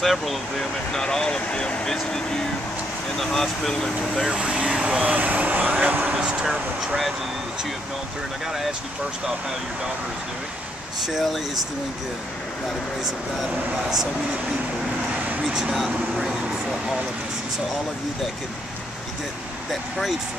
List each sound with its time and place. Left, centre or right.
0.0 s speech: centre
1.0 s speech: centre
4.3 s speech: centre
6.4 s speech: centre
11.1 s speech: centre
13.0 s speech: centre
15.7 s speech: centre
19.7 s speech: centre